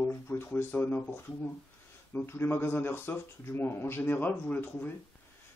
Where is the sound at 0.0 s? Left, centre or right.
Left.